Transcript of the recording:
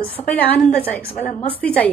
सबैलाई आनन्द चाहिएको, सबैलाई मस्ती चाहिएको।